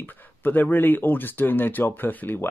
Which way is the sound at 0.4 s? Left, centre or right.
Left.